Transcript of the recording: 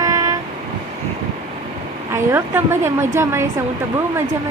I hope તમે બધા મજામાં હશો. હું તો બહુ મજામાં.